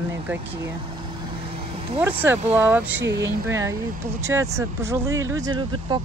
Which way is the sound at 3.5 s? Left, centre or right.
Centre.